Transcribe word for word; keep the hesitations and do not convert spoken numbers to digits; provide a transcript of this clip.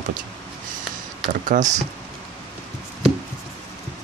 Каркас.